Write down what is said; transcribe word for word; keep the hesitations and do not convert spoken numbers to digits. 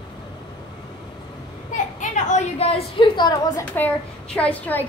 And to all you guys who thought it wasn't fair, try strike.